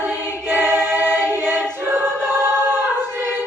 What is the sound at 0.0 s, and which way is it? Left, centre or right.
Choir, right.